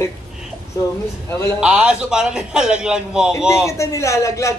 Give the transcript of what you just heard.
So, miss, wala. Ah, so parang nilalaglag mo ako. Hindi kita nilalaglag.